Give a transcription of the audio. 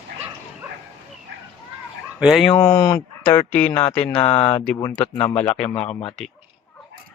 Ayan yung 30 natin na dibuntot na malaki mga kamatik.